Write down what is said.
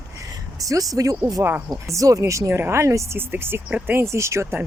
Всю свою увагу з зовнішньої реальності, з тих всіх претензій, що там.